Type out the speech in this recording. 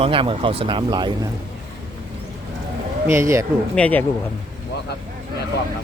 งามกับเขาสนามหลายนะ แม่แยกลูกแม่แยกลูกบ่ครับ บ่ครับแม่ท้องครับ